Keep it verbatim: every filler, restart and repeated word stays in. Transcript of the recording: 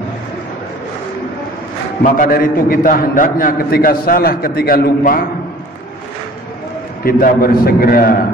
Maka dari itu kita hendaknya ketika salah, ketika lupa, kita bersegera.